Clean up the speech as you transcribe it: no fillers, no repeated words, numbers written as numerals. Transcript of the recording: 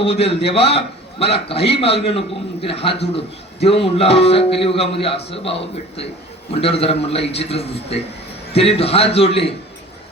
होऊ देल देवा, मला काही मागणं नको म्हणून त्याने हात जोडून देव म्हणला, अशा कलियुगामध्ये असं भाव भेटतंय म्हणल्यावर जरा म्हणला विचित्रच दिसतंय. त्याने हात जोडले.